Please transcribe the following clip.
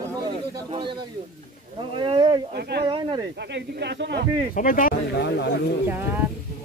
সবাই।